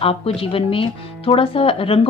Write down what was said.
आपको जीवन में थोड़ा सा रंग।